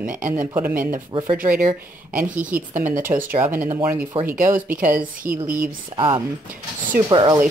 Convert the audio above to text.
And then put them in the refrigerator, and he heats them in the toaster oven in the morning before he goes because he leaves super early.